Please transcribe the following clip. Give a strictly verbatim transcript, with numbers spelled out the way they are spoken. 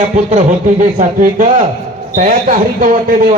पुत्र होती जे सात्विक, तयाचा हरिक वाटे देवा.